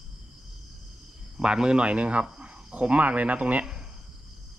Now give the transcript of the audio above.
บาดมือหน่อยนึงครับ คมมากเลยนะตรงเนี้ย